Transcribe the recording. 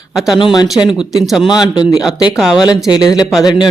తను మనిషి అని గుర్తించమ్మా అంటుంది. అత్తయ్య కావాలని చేయలేదులే పదండి.